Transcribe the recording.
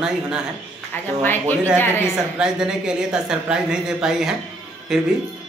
ही होना है। तो हम बोल रहे थे कि सरप्राइज देने के लिए, तो सरप्राइज नहीं दे पाई है, फिर भी।